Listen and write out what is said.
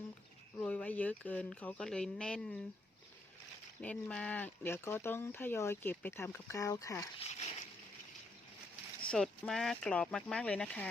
โรยไว้เยอะเกินเขาก็เลยแน่น แน่นมาก เดี๋ยวก็ต้องทยอยเก็บไปทำกับข้าวค่ะ สดมากกรอบมากๆเลยนะคะ